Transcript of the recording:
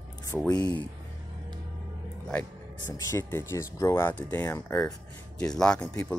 For weed. Like some shit that just grow out the damn earth. Just locking people